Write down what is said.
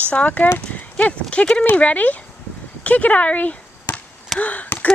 Soccer. Yes, kick it at me. Ready? Kick it, Ari. Good.